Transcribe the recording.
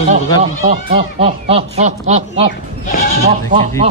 मुर्गा भी। देखें जी।